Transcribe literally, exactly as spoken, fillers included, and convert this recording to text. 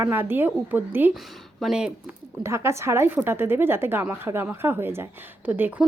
না দিয়ে উপর দিয়ে মানে ঢাকা ছাড়াই ফোটাতে দেবে, যাতে গামাখা গামাখা হয়ে যায়। তো দেখুন।